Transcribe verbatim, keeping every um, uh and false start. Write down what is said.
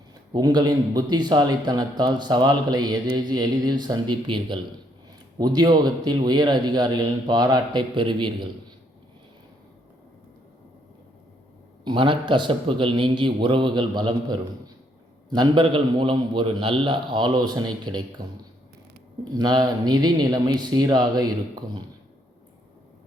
உங்களின் புத்திசாலித்தனத்தால் சவால்களை எளிதில் சந்திப்பீர்கள். உத்தியோகத்தில் உயர் அதிகாரிகளின் பாராட்டை பெறுவீர்கள். மனக்கசப்புகள் நீங்கி உறவுகள் பலம் பெறும். நண்பர்கள் மூலம் ஒரு நல்ல ஆலோசனை கிடைக்கும். ந நிதி நிலைமை சீராக இருக்கும்.